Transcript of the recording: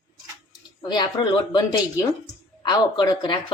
હવે આપણો લોટ બંધાઈ ગયો. આવો કડક રાખવા.